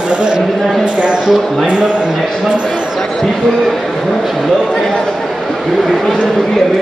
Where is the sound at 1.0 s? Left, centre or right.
Right.